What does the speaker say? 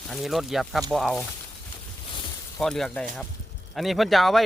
อันนี้รถเหยียบครับบ่เอา พอเลือกได้ครับ อันนี้เพิ่นจะเอาไว้